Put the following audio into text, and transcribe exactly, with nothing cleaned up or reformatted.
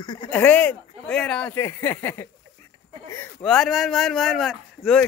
ए, ए आराम से मार मार मार मार मार। जोर।